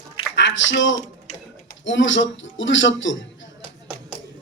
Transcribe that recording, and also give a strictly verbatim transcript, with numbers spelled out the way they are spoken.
আটশো উনসত্তর উনসত্তর।